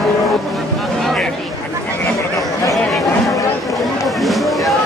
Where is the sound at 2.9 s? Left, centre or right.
Centre.